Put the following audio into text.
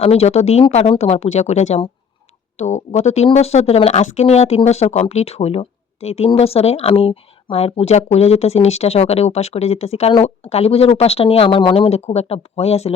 আমি যতদিন পারম তোমার পূজা করে যাবো। তো গত 3 বছর ধরে, মানে আজকে নিয়ে 3 বছর কমপ্লিট হইল। তো এই 3 বছরে আমি মায়ের পূজা করে যেতেছি, নিষ্ঠা সহকারে উপাস করে যেতেছি। কারণ কালী পূজার উপাসটা নিয়ে আমার মনের মধ্যে খুব একটা ভয় আছিল।